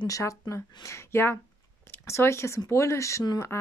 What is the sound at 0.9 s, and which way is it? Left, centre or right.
A woman's voice, left.